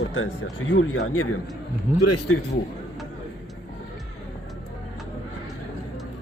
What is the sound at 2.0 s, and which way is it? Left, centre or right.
Speech, left.